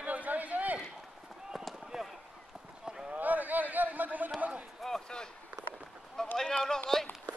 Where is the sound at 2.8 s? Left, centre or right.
Right.